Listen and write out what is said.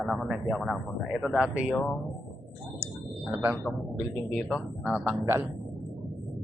Panahon na hindi ako nakapunta. Ito dati yung ano ba itong building dito? Natanggal.